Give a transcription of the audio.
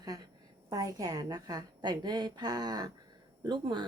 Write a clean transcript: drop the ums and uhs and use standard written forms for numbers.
ค่ะปลายแขนนะคะ แต่งด้วยผ้า ลูกไม้